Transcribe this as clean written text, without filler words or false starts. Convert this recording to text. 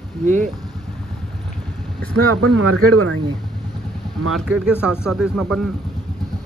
ये इसमें अपन मार्केट बनाएंगे, मार्केट के साथ साथ इसमें अपन।